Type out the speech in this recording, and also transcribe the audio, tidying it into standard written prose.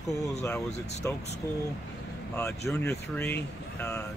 Schools. I was at Stoke School, Junior 3,